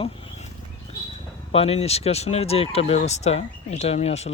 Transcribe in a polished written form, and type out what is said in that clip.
পানি নিষ্কাশনের যে একটা ব্যবস্থা, এটা আমি আসলে।